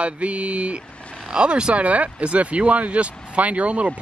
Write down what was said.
The other side of that is if you want to just find your own little